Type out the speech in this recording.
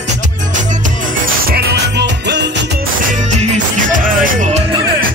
Só não é bom quando você diz que vai embora.